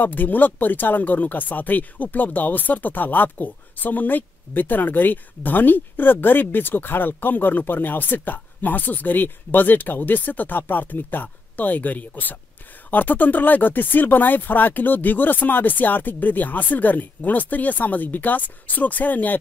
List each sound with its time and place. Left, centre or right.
0.0 s speech: left